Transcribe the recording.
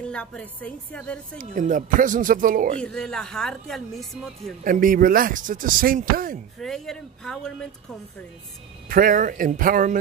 En la presencia del Señor. In the presence of the Lord. Y relajarte al mismo tiempo. And be relaxed at the same time. Prayer Empowerment Conference. Prayer Empowerment.